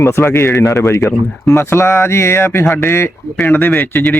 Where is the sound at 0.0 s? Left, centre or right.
Left.